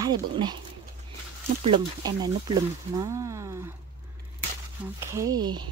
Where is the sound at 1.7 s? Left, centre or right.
Centre.